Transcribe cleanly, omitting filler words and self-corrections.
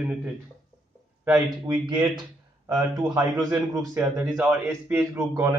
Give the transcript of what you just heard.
Right, we get two hydrogen groups here, that is our SPH group gone.